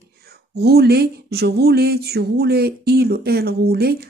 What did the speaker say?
Rouler, je roulais, tu roulais, il ou elle roulait.